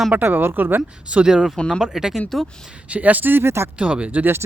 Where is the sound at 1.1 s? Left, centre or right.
Right.